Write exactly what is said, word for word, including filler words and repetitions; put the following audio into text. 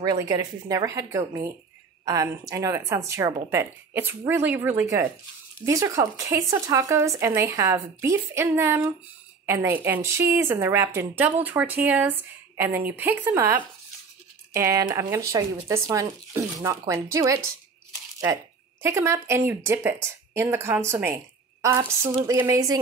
Really good. If you've never had goat meat, um, I know that sounds terrible, but it's really, really good. These are called queso tacos, and they have beef in them, and they and cheese, and they're wrapped in double tortillas. And then you pick them up, and I'm gonna show you with this one, I'm not going to do it, but pick them up and you dip it in the consomme. Absolutely amazing.